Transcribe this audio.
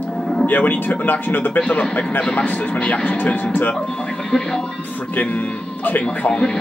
Yeah, when he actually no, the bit that I can never master is when he actually turns into freaking King Kong.